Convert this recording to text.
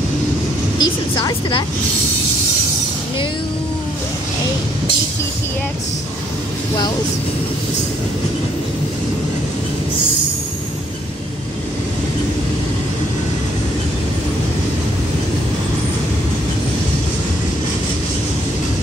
Decent size today. New PCPX Wells.